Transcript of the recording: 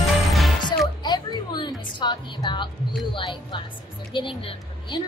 So everyone is talking about blue light glasses. They're getting them from the internet.